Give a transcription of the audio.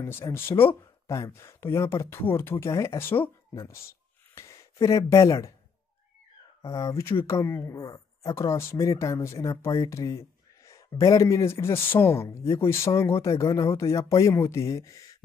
And slow time. तो यहाँ पर थू और थू क्या है? एसोनेंस। फिर है ballad, which we come across many times in a poetry. Ballad means it's a song. ये कोई सॉन्ग होता है, गाना होता है या पोएम होती है।